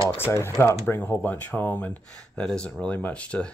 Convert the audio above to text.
All excited about and bring a whole bunch home, and that isn't really much to